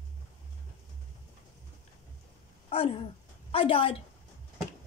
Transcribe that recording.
Oh no, I died.